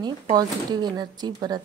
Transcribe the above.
Positive energy ಬರುತ್ತೆ.